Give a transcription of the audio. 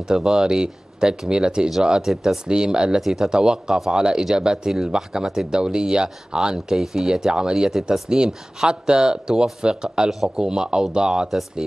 انتظار تكملة إجراءات التسليم التي تتوقف على إجابات المحكمة الدولية عن كيفية عملية التسليم حتى توفق الحكومة أوضاع تسليم.